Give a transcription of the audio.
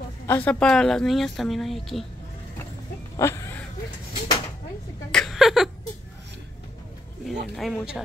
Hasta para las niñas también hay aquí. Miren, hay muchas.